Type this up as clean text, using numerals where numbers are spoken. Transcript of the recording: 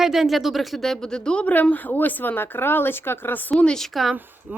Хай день для добрих людей буде добрим. Ось вона, кралечка, красунечка.